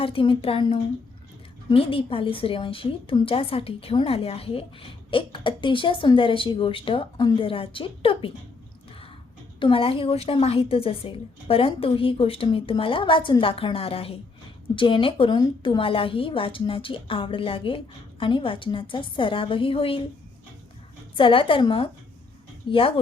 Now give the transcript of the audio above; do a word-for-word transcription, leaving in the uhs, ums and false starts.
विद्यार्थी मित्रांनो, मी दीपाली सूर्यवंशी तुमच्यासाठी घेऊन आले आहे एक अतिशय सुंदर अशी गोष्ट, उंदराची टोपी. तुम्हाला ही गोष्ट माहीतच असेल, परंतु ही गोष्ट मी तुम्हाला वाचून दाखवणार आहे, जेणेकरून तुम्हालाही वाचनाची आवड लागेल आणि वाचनाचा सरावही होईल. चला तर मग या.